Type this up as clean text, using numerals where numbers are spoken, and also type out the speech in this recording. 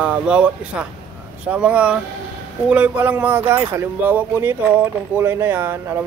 Bawat isa. Sa mga kulay pa lang mga guys, halimbawa po nito, itong kulay na yan, alam